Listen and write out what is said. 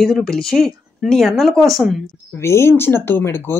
పిలిచి, నీ అన్నల కోసం వేయించిన తూమెడు.